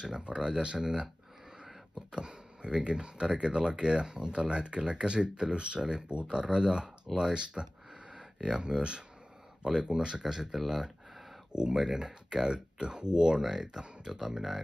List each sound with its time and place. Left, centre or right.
0.4 s speech: right
2.1 s speech: right
7.1 s speech: centre
7.6 s speech: centre
8.1 s speech: right
11.7 s speech: centre
12.0 s speech: right
12.5 s speech: right
13.4 s speech: centre